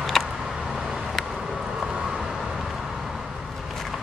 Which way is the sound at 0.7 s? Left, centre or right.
Centre.